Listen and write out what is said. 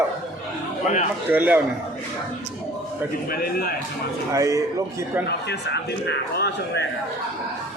มันเกินแล้วเนี่ย ก็สิ ไปเรื่อยๆ ไอ้ลงคลิปกัน เอาแค่3 ถึง 5 เพราะว่าช่วงแรกอะ